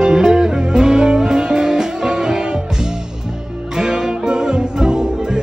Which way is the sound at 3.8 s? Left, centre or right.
Right.